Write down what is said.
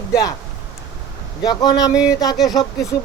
যখন আমি তাকে সব কিছু।